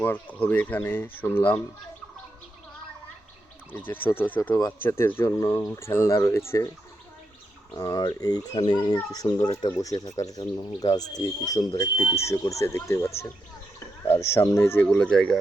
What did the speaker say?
Park হবে এখানে শুনলাম। এই যে ছোট ছোট বাচ্চাদের জন্য খেলনা রয়েছে। আর এইখানে কি সুন্দর একটা বসে থাকার জন্য গাছ দিয়ে কি সুন্দর একটি দৃশ্য করছে দেখতে পাচ্ছেন। আর সামনে যেগুলো জায়গা।